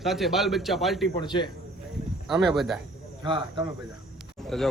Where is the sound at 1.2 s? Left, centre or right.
Centre.